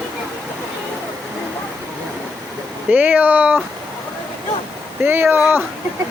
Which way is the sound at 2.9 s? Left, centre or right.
Right.